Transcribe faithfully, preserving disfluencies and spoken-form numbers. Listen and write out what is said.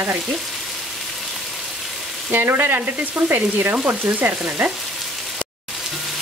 കറിക്ക്. ഞാനിവിടെ രണ്ട് ടീസ്പൂൺ പെരിഞ്ജീരകം പൊടിച്ചത് ചേർക്കുന്നുണ്ട്.